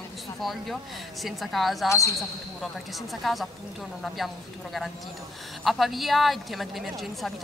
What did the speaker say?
Questo foglio, senza casa, senza futuro, perché senza casa appunto non abbiamo un futuro garantito. A Pavia il tema dell'emergenza abitativa.